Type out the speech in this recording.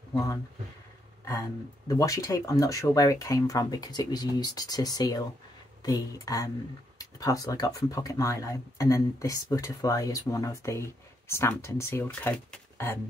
One. The washi tape, I'm not sure where it came from because it was used to seal the parcel I got from Pocket Milo. And then this butterfly is one of the stamped and sealed.